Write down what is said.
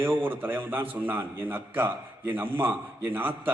ஒரு தலைவன் தான் சொன்னான், என் அக்கா, என் அம்மா, என் ஆத்தா.